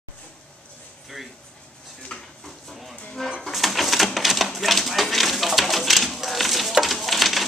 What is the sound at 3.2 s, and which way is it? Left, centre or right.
Music, centre.